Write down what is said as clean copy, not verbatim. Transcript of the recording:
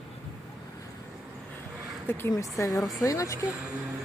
Такі місцеві рослиночки.